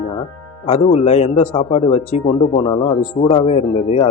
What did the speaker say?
அதுவும் இல்லை, எந்த சாப்பாடு வச்சு கொண்டு போனாலும் அது சூடாகவே இருந்தது.